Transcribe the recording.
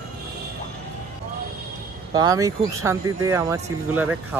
তো আমি খুব শান্তিতে আমার চিলগুলারে।